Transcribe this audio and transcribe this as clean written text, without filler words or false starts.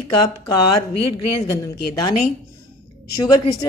Cup, car, wheat grains गंदम के दाने, शुगर क्रिस्टल।